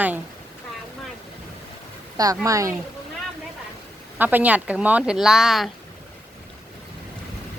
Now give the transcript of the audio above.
ตากใหม่ ตากใหม่ เอาไปหยัดกับมอนขึ้นล่า